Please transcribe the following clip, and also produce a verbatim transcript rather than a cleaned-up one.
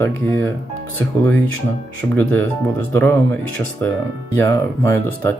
Так і психологічно, щоб люди були здоровими і щасливими. Я маю достатньо.